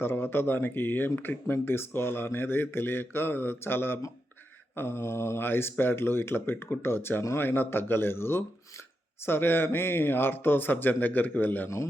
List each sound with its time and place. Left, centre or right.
0.0 s speech: left